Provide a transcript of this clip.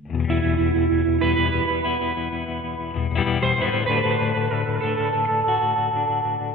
(no speech)